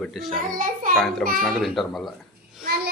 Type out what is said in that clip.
పెట్టేసాలి. సాయంత్రం వచ్చినాక తింటారు మళ్ళీ.